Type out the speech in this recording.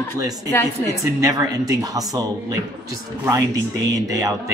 Exactly. It's a never-ending hustle, like just grinding day in, day out.